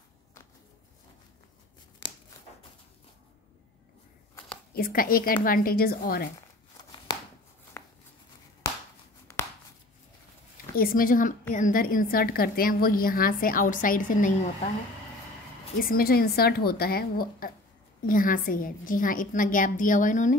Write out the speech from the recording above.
इसका एक एडवांटेजेस और है, इसमें जो हम अंदर इंसर्ट करते हैं वो यहाँ से आउटसाइड से नहीं होता है, इसमें जो इंसर्ट होता है वो यहाँ से ही है। जी हाँ, इतना गैप दिया हुआ है इन्होंने।